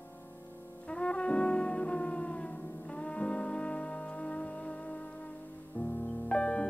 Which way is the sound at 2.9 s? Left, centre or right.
Left.